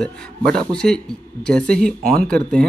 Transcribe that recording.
But आप उसे जैसे ही ऑन करते हैं।